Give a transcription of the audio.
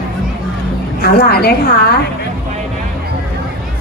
เอาล่ะนะคะ